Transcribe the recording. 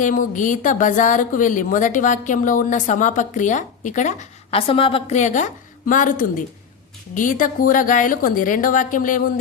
గీత బజారుకు వెళ్ళి. మొదటి వాక్యంలో ఉన్న సమాపక్రియ ఇక్కడ అసమాపక్రియగా మారుతుంది. గీత కూరగాయలు కొంది. రెండో వాక్యంలో ఏముంది?